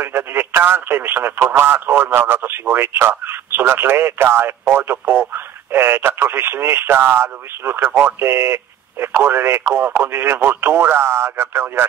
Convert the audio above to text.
Da dilettante mi sono informato e mi hanno dato sicurezza sull'atleta e poi dopo da professionista l'ho visto due o tre volte correre con disinvoltura al Gran Premio di